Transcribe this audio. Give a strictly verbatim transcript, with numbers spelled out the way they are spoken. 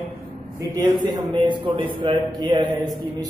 Detail से हमने इसको डिस्क्राइब किया है, इसकी।